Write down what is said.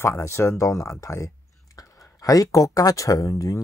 法係相當難睇。喺國家長遠。